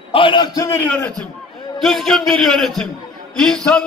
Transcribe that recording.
Ahlaklı bir yönetim, düzgün bir yönetim. İnsan.